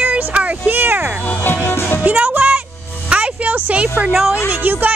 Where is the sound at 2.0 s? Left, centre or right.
Right.